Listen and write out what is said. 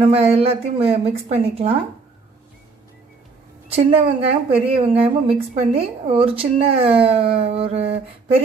நம்ம எல்லாத்தையும் மிக்ஸ் பண்ணிக்கலாம். சின்ன வெங்காயம் பெரிய வெங்காயமும் மிக்ஸ் பண்ணி ஒரு சின்ன ஒரு பெரிய.